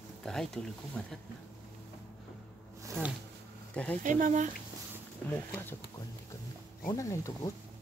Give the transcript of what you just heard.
Tahay tuloy ko matat na. Tahay. Hi, Mama. Mukha sa kukundi kami. Una lang tugot.